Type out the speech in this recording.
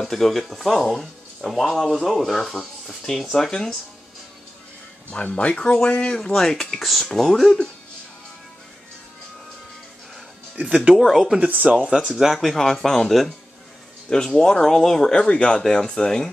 To go get the phone, and while I was over there for 15 seconds, my microwave, like, exploded? The door opened itself. That's exactly how I found it. There's water all over every goddamn thing.